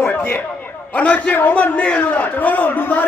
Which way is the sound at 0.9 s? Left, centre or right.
Centre.